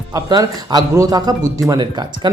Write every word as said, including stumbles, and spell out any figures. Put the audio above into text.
আপনার আগ্রহ থাকা বুদ্ধিমানের কাজ। কারণ।